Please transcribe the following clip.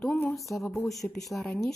Додому, слава Богу, що пішла раніше.